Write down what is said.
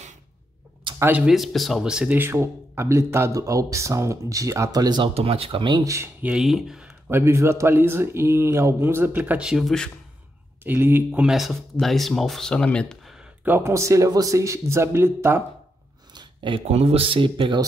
Às vezes, pessoal, você deixou habilitado a opção de atualizar automaticamente e aí o WebView atualiza e em alguns aplicativos ele começa a dar esse mau funcionamento. O que eu aconselho é vocês desabilitar quando você pegar o